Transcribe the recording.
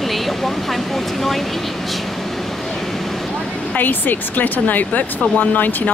Only £1.49 each. A6 glitter notebooks for £1.99.